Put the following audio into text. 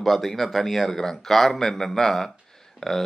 பார்த்தீங்கன்னா தனியாக இருக்கிறாங்க. காரணம் என்னன்னா,